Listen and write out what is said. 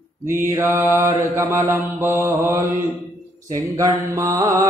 Nirar கமலம்போல் Chenganma.